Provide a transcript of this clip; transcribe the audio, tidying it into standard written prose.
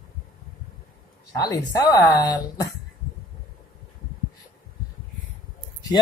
শালির সওয়াল।